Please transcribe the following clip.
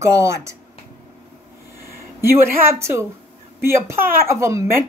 God. You would have to be a part of a mental